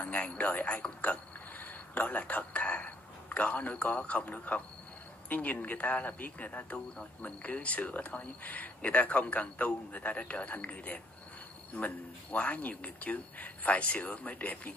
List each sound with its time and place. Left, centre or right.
0.0 s speech: left
1.6 s speech: left